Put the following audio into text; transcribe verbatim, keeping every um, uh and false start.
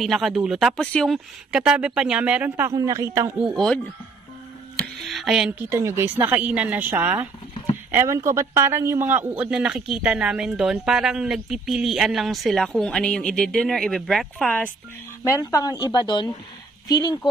Pinakadulo. Tapos yung katabi pa niya, meron pa akong nakitang uod. Ayan, kita nyo guys, nakainan na siya. Ewan ko, ba't parang yung mga uod na nakikita namin doon, parang nagpipilian lang sila kung ano yung i-dinner, i-breakfast. Meron pa ngang iba doon. Feeling ko,